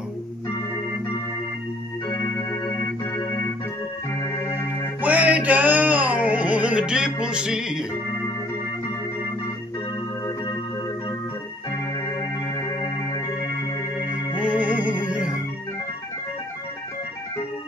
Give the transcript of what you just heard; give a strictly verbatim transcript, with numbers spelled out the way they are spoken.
Way down in the deep blue sea. Mm, yeah.